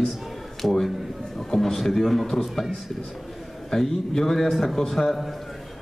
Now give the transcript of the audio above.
O como se dio en otros países. Ahí yo vería esta cosa.